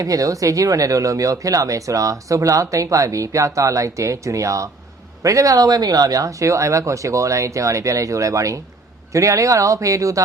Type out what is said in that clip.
ဖြစ်လို့စေကြီးရိုနယ်ဒိုလိုမျိုးဖြစ်လာမယ်ဆိုတာဆုဖလားသိမ့်ပိုက်ပြီးပြသလိုက်တဲ့ဂျူနီယာ။ပရိသတ်များလုံးပဲမင်္ဂလာဗျာ။ရွှေရိုးအိုင်ဘတ်ခွန်ရှေကိုအွန်လိုင်းအကျဉ်းကနေပြန်လဲကြိုလိုက်ပါလိ။ဂျူနီယာလေးကတော့ဖေတူ။